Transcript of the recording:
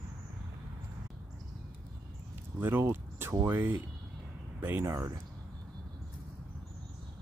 Little Toy Baynard.